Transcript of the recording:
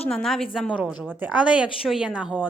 Можна навіть заморожувати, але якщо є нагода,